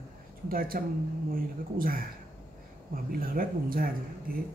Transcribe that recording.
Chúng ta chăm là các cụ già mà bị lở loét vùng da chẳng hạn thế.